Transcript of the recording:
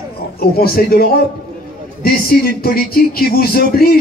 Au Conseil de l'Europe, décide une politique qui vous oblige.